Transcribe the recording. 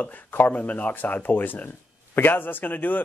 Carbon monoxide poisoning. But guys, that's going to do it.